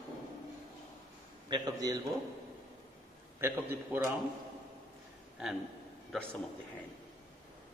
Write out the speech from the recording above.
Back of the elbow, back of the forearm and dorsum of the hand.